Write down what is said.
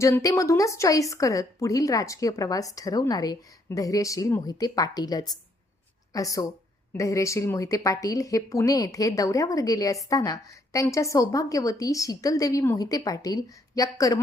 जनतेमधूनच choice करत पुढील राजकीय प्रवास ठरवणारे धैर्यशील मोहिते पाटीलच. असो, धैर्यशील मोहिते पाटील हे पुणे येथे दौऱ्यावर गेले असताना त्यांच्या सौभाग्यवती शीतलदेवी मोहिते पाटील या कर्मा.